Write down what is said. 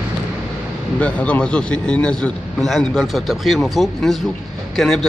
هذوما زوز ينزلوا من عند بلفة التبخير من فوق ينزلوا، كان يبدا.